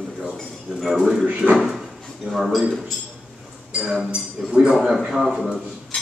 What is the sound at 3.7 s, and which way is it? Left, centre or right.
Speech, right.